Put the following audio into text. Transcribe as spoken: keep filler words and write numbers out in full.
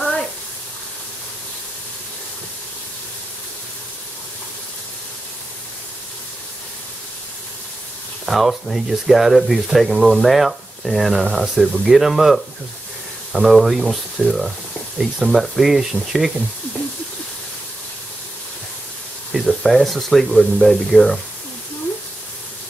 Austin, he just got up. He was taking a little nap, and uh, I said, well, get him up, 'cause I know he wants to uh, eat some of that fish and chicken. He's a fast asleep, wasn't baby girl? Mm-hmm.